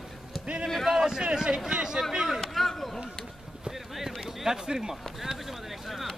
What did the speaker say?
Μπίλι, μην παρασύρεσαι, εκεί είσαι, Μπίλι. Κάτσε στήριγμα.